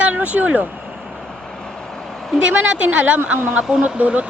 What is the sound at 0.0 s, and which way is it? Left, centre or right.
Vehicle, right.